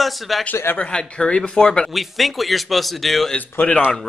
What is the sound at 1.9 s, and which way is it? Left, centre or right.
Speech, centre.